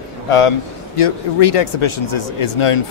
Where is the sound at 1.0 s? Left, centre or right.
Left.